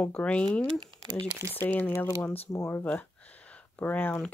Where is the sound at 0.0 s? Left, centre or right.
Left.